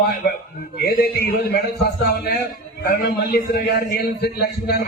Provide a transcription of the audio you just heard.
ఏదైతే ఈ రోజు మెడల్స్ వస్తా ఉన్నాయో కరణం మల్లీశ్వరి గారు, నీలంశెట్టి లక్ష్మి గారు.